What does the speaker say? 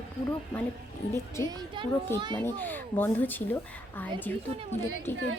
পুরো মানে ইলেকট্রিক পুরো মানে বন্ধ ছিল। আর যেহেতু ইলেকট্রিকের।